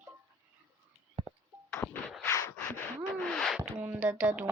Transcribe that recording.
Тун-да-да-дун.